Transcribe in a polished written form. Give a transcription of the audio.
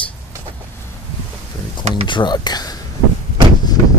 Very clean truck.